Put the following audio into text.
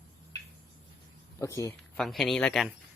โอเค ฟังแค่นี้แล้วกัน